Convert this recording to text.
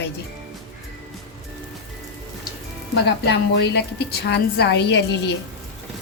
पाहिजे. बघा, आपल्या आंबोळीला किती छान जाळी आलेली आहे.